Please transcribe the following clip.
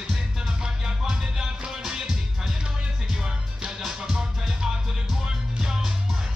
Ten ton of fat girl on the dance floor, do your thing, 'cause you know you're secure. Girl, just rock out, 'cause you're hard to the core. Yo.